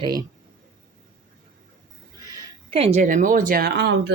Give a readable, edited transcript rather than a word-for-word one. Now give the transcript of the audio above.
Tenceremi ocağa aldım.